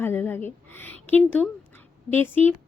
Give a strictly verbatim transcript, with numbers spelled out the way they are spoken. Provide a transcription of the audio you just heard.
ভালো লাগে, কিন্তু বেশি।